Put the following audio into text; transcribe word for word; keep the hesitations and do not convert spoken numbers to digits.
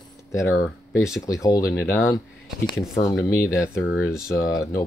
that are basically holding it on. He confirmed to me that there is uh, no